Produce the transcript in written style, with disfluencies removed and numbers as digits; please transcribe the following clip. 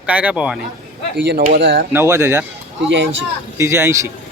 काय काय भावाने? तिचे 90,000. 90,000. तिचे 80. तिचे 80.